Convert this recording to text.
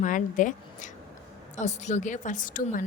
ಮಾಡಿದೆ ಹೊಸ್ಲುಗೆ ಫಸ್ಟು ಮನೆ.